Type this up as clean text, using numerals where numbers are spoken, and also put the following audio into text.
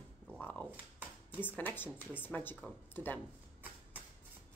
Wow. This connection feels magical to them.